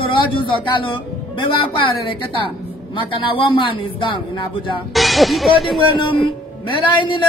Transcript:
Orji Uzor Kalu bewe akwa arịrị kịta maka na one man is down in Abuja. Biko, dị nwenu m mere anyị niile.